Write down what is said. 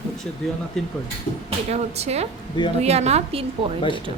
হচ্ছে 2 আনা 3 পয়েন্ট। এটা হচ্ছে 2 আনা 3 পয়েন্ট।